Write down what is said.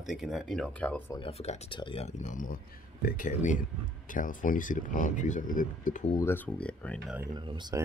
Thinking that, you know, California. I forgot to tell y'all, you know, I'm on vacay. We in California. You see the palm trees over the pool. That's where we at right now. You know what I'm saying?